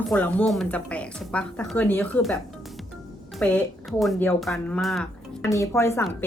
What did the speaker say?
คนละม่วงมันจะแปลกใช่ปะแต่คืออันนี้ก็คือแบบ เป๊ะโทนเดียวกันมาก อันนี้พลอยสั่งเป็น